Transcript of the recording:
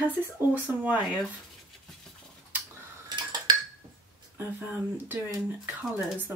Has this awesome way of doing colours that